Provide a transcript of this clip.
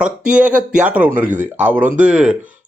பிரத்யேக தியேட்டர் ஒன்று இருக்குது. அவர் வந்து